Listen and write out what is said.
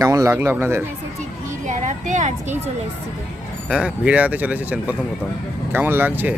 কেমন লাগলো আপনাদের? এসেছি ভিড় এড়াতে, আজকেই চলে এসেছি। হ্যাঁ, ভিড় এড়াতে চলে এসেছেন প্রথম প্রথম, কেমন লাগছে?